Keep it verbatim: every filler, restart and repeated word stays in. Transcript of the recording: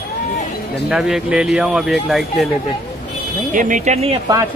झंडा भी एक ले लिया हूँ, अभी एक लाइट ले लेते। ये मीटर नहीं है, पाँच।